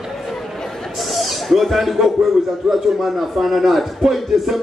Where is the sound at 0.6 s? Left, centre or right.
Centre.